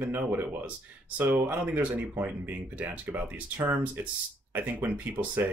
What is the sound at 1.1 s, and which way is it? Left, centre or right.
Speech, right.